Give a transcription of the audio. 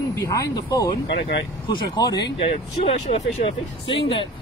Behind the phone, Correct. Who's recording, Yeah. Show her face, show her face. Saying that.